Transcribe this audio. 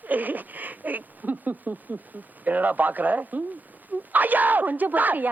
என்னடா பாக்குற? ஐயா! கொஞ்சம் பொறுக்கையா.